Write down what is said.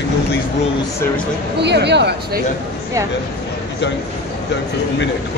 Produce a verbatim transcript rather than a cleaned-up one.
All these rules seriously? Well, yeah, we are actually. Yeah. Yeah. Yeah. You don't, you don't for a minute.